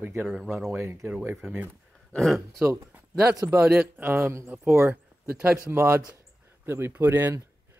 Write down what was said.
And get her and run away and get away from you. So that's about it for the types of mods that we put in.